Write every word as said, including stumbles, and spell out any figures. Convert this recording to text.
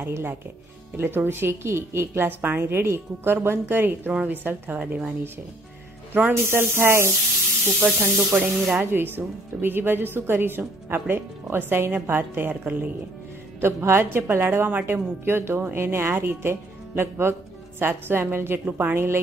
લાગે. એટલે થોડું શેકી એક ગ્લાસ પાણી રેડી, કુકર બંધ કરી ત્રણ વિસલ થવા દેવાની છે. ત્રણ વિસલ થાય, કુકર ઠંડુ પડે એની રાહ જોઈશું. તો બીજી બાજુ શું કરીશું, આપણે ઓસાઈને ભાત તૈયાર કરી લઈએ. તો ભાત જે પલાળવા માટે મૂક્યો હતો એને આ રીતે લગભગ સાતસો એમએલ જેટલું પાણી લઈ.